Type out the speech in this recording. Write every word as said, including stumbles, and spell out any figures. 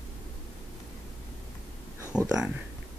Hold on.